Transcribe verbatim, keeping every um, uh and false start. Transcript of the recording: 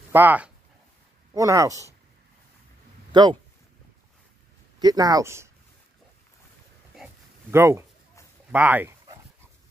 Bye. On the house. Go. Get in the house. Go. Bye.